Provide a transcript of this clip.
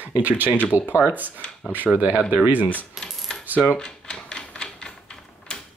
Interchangeable parts. I'm sure they had their reasons. So.